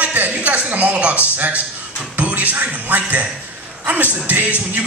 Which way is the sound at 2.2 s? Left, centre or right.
Right.